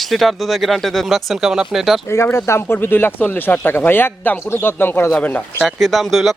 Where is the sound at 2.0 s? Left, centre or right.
Left.